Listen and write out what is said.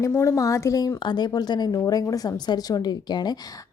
അനുമോളും ആദിലയും അതേപോലെ തന്നെ നൂറയും കൂടെ സംസാരിച്ചുകൊണ്ടിരിക്കുകയാണ്.